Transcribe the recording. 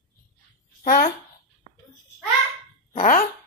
Huh? Huh?